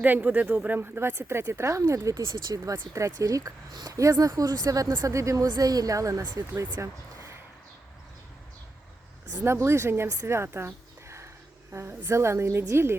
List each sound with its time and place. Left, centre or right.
0.0 s speech: right
2.2 s speech: right
2.9 s speech: right
5.0 s speech: right
6.7 s a sound: right
9.4 s speech: right
10.2 s a sound: right
11.7 s speech: right